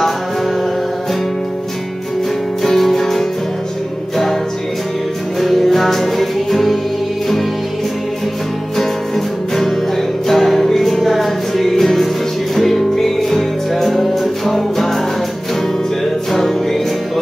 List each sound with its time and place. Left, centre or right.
2.6 s music: centre
5.4 s music: centre
10.2 s music: centre
16.3 s music: centre